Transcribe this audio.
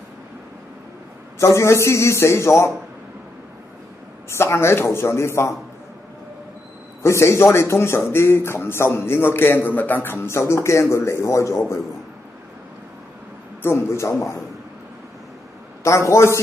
就算佢獅子死咗，散喺頭上啲花，佢死咗，你通常啲禽獸唔應該驚佢嘛，但禽獸都驚佢離開咗佢喎，都唔會走埋去。但嗰個獅。